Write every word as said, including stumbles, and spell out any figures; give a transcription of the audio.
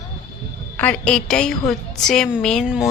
আর এটাই হচ্ছে মেন।